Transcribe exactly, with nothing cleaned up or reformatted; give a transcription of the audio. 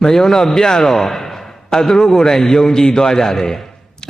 မယုံတော့ပြတော့အဲသူတို့ကိုယ်တိုင်ယုံကြည်သွားကြတယ်။